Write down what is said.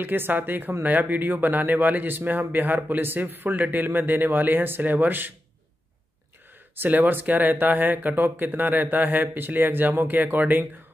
के साथ एक हम नया वीडियो बनाने वाले, जिसमें हम बिहार पुलिस से फुल डिटेल में देने वाले हैं सिलेबस क्या रहता है, कट ऑफ कितना रहता है पिछले एग्जामों के अकॉर्डिंग।